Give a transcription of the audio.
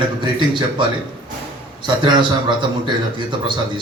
Greeting చెప్పాలి. సత్యనారాయణ స్వామి వ్రతం ఉంటే ఏదో తీర్థప్రసాద్.